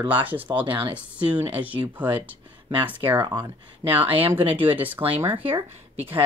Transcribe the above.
Lashes fall down as soon as you put mascara on. Now, I am going to do a disclaimer here because